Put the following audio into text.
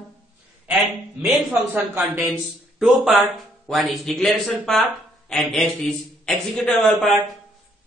And main function contains two parts. One is declaration part and next is executable part.